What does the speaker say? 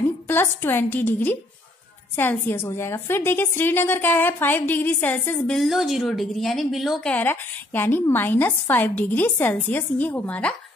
+20 degree Celsius हो जाएगा। फिर देखिए श्रीनगर का है 5 degree Celsius below 0 degree, यानी बिलो कह रहा है, यानी -5 डिग्री सेल्सियस ये हमारा।